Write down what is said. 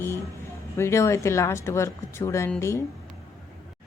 Video అయితే last వరకు చూడండి.